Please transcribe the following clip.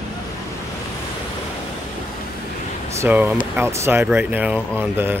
So I'm outside right now on the